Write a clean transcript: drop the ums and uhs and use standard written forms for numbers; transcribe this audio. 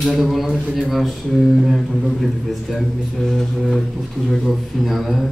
Zadowolony, ponieważ miałem tam dobry występ. Myślę, że powtórzę go w finale.